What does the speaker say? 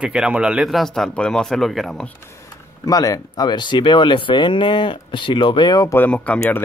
Que queramos las letras, tal, podemos hacer lo que queramos. Vale, a ver, si veo el FN, si lo veo, podemos cambiar.